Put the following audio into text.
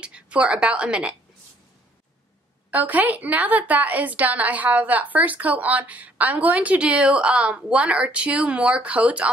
For about a minute. Okay, now that that is done, I have that first coat on. I'm going to do one or two more coats on.